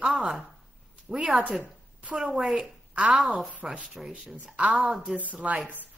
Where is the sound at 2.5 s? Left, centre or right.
Right.